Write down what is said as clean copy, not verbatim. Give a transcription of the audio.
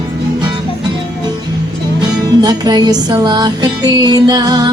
На краю села хатина.